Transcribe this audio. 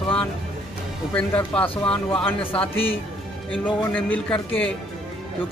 पासवान, उपेंद्र पासवान व अन्य साथी, इन लोगों ने मिल करके, क्योंकि।